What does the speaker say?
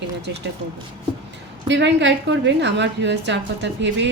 নেওয়ার চেষ্টা করব। ডিভাইন গাইড করবেন আমার ভিউয়ার্স যার কথা ভেবে।